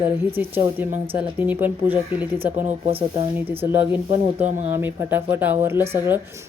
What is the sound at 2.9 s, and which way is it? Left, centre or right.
Speech, right.